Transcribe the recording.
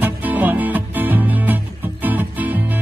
Come on.